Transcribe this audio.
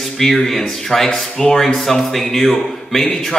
Experience, try exploring something new. Maybe try